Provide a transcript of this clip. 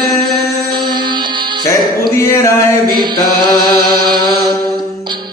Se pudiera evitar.